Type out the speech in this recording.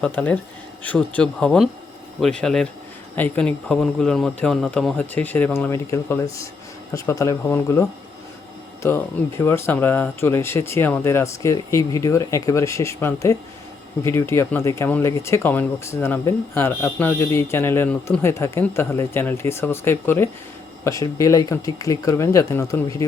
হাসপাতালের সুউচ্চ ভবন। বরিশালের আইকনিক ভবনগুলোর মধ্যে অন্যতম হচ্ছে শেরেবাংলা মেডিকেল কলেজ হাসপাতালের ভবনগুলো। তো ভিউয়ার্স, আমরা চলে এসেছি আমাদের আজকের এই ভিডিওর একেবারে শেষ প্রান্তে। ভিডিওটি আপনাদের কেমন লেগেছে কমেন্ট বক্সে জানাবেন। আর আপনারা যদি এই চ্যানেলে নতুন হয়ে থাকেন তাহলে চ্যানেলটি সাবস্ক্রাইব করে পাশের বেল আইকনটি ক্লিক করবেন, যাতে নতুন ভিডিও।